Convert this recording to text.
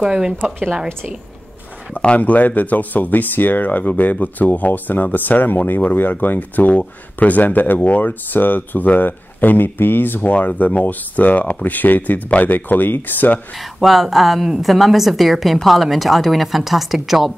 Grow in popularity. I'm glad that also this year I will be able to host another ceremony where we are going to present the awards to the MEPs who are the most appreciated by their colleagues. Well, the members of the European Parliament are doing a fantastic job.